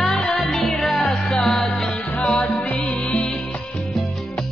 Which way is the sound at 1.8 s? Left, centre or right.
Left.